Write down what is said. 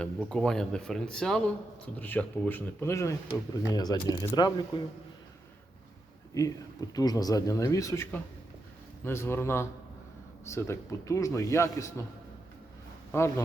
Блокування диференціалу, тут рычаг повишений, понижений, управління задньою гідравлікою. І потужна задня навісочка незгорна. Все так потужно, якісно, гарно.